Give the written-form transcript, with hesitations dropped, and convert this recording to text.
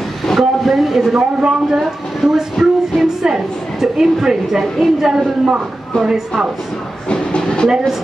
Godwin is an all-rounder who has proved himself to imprint an indelible mark for his house. Let us